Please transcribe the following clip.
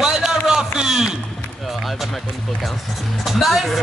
Well done, Rafi! Ja, Albert maakt wonderful kans. Nice.